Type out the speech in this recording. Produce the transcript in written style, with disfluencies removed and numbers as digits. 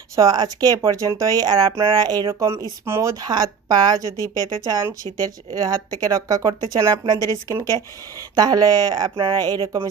So আজকে এ পর্যন্তই। আর আপনারা এরকম স্মুথ হাত পা যদি পেতে চান, শীতের হাত থেকে রক্ষা করতে চান আপনাদের স্কিনকে, তাহলে আপনারা এরকম।